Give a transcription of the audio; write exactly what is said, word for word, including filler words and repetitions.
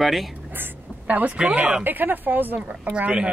Buddy? That was cool. Good ham. It kind of falls around.